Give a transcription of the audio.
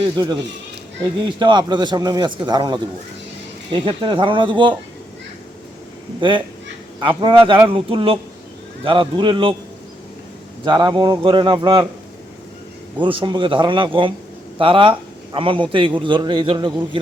দুইটা ধরি। এই জিনিসটাও আপনাদের সামনে আমি আজকে ধারণা দেবো। এই ক্ষেত্রে ধারণা দেবো যে আপনারা যারা নতুন লোক, যারা দূরের লোক, যারা মনে করেন আপনার গরু সম্পর্কে ধারণা কম, তারা আমার মতে এই ধরনের গরু কিনা।